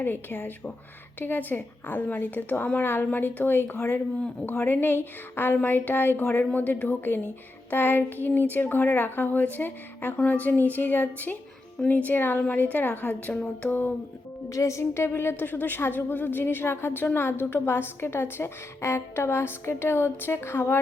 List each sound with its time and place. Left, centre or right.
0.0 s a woman's voice: left
14.5 s a woman's voice: left